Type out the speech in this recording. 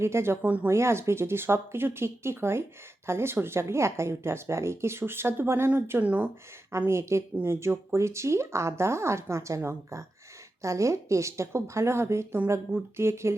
এটা যখন হয়ে আসবে, যদি সব কিছু ঠিক ঠিক হয় তাহলে সরু চাকলি একাই উঠে আসবে। আর একে সুস্বাদু বানানোর জন্য আমি এতে যোগ করেছি আদা আর কাঁচা লঙ্কা, তাহলে টেস্টটা খুব ভালো হবে। তোমরা গুড় দিয়ে খেলে।